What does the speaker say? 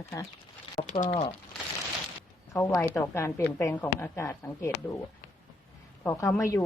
นะคะแล้วก็ เขาไวต่อการเปลี่ยนแปลงของอากาศสังเกตดู พอเขาไม่อยู่